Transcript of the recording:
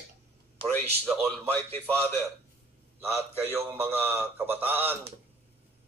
Praise the Almighty Father. Lahat kayong mga kabataan,